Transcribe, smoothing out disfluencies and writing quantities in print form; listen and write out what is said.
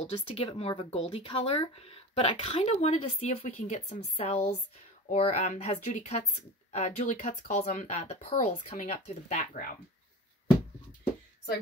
Just to give it more of a goldy color. But I kind of wanted to see if we can get some cells, or as Julie Cutts calls them, the pearls coming up through the background. So I